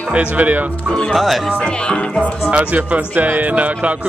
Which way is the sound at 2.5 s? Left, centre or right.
Right.